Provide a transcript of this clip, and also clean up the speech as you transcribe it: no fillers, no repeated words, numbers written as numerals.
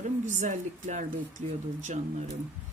Güzellikler bekliyordur canlarım.